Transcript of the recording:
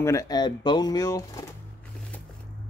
I'm going to add bone meal.